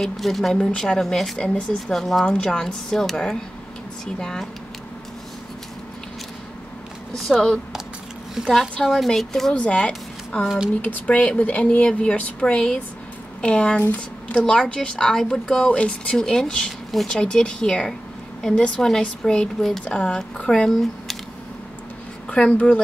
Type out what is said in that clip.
With my Moonshadow Mist, and this is the Long John Silver. You can see that. So that's how I make the rosette. You could spray it with any of your sprays, and the largest I would go is 2-inch, which I did here. And this one I sprayed with creme brulee.